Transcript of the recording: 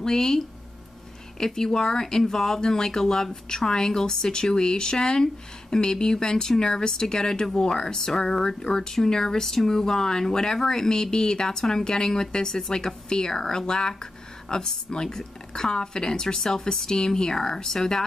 If you are involved in like a love triangle situation, and maybe you've been too nervous to get a divorce or too nervous to move on, whatever it may be, that's what I'm getting with this. It's like a fear, a lack of like confidence or self-esteem here. So